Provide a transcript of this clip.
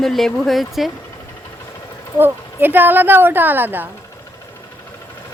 লেবু হয়েছে। ও, এটা আলাদা, ওটা আলাদা।